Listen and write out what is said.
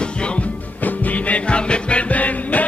Y déjame perderme.